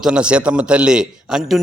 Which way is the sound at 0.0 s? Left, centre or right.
Centre.